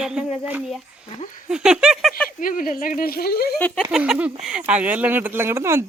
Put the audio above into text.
लग्न झाली या. मी म्हणलं लग्न झाली. अगं, लंगडत लंगडत म्हणते.